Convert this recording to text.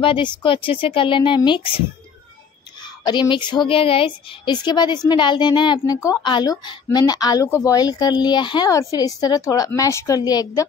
बाद इसको अच्छे से कर लेना है मिक्स और ये मिक्स हो गया गाइस। इसके बाद इसमें डाल देना है अपने को आलू। मैंने आलू को बॉईल कर लिया है और फिर इस तरह थोड़ा मैश कर लिया एकदम।